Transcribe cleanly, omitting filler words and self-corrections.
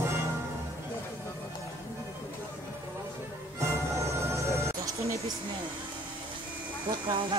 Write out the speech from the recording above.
Zašto ne bi smela? Ko kaže?